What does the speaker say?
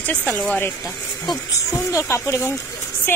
সালোয়ারেরটা খুব সুন্দর কাপড় এবং।